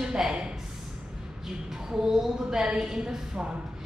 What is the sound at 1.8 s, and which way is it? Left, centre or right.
A man's voice, centre.